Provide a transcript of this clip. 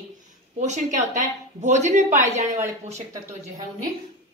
पोषण क्या होता है? भोजन में पाए जाने वाले पोषक तत्व जो है उन्हें।